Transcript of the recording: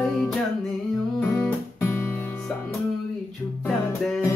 جاندے ہو، سانوں وی چھٹا دے۔